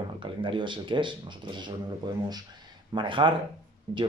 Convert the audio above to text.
El calendario es el que es, nosotros eso no lo podemos manejar. Yo